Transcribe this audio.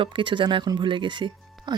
সব কিছু যেন এখন ভুলে গেছি।